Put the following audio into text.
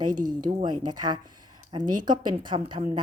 ได้ดีด้วยนะคะ อันนี้ก็เป็นคำทำน